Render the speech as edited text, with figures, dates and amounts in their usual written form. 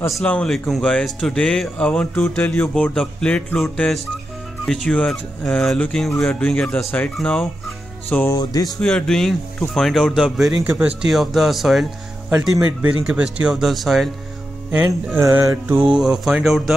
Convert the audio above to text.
Assalamu alaikum guys, today I want to tell you about the plate load test which you are looking we are doing at the site now. So this we are doing to find out the bearing capacity of the soil, ultimate bearing capacity of the soil, and to find out the